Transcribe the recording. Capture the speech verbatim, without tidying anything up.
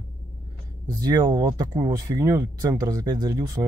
Сделал вот такую вот фигню, центр опять зарядился.